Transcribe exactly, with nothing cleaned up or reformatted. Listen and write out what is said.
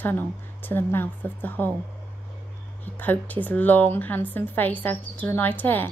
Tunnel to the mouth of the hole. He poked his long, handsome face out into the night air.